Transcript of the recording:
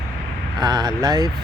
Live.